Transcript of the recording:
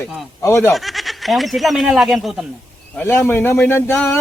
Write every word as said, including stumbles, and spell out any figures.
હા. હવે જાઓ. એમ કે કેટલા મહિના લાગે એમ કહું તમને? એટલે આ મહિના મહિના.